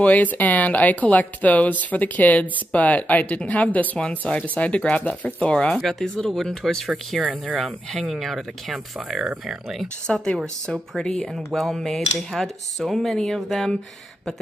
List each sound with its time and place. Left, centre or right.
0.0 s speech: left
5.8 s speech: centre
7.2 s speech: centre
8.0 s speech: centre
10.0 s speech: centre